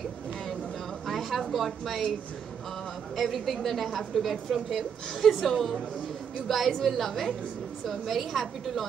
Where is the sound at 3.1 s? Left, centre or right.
Centre.